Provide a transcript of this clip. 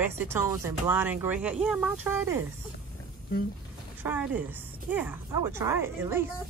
Grassy tones and blonde and gray hair. Yeah, Ma, try this. Try this. Yeah, I would try it at least.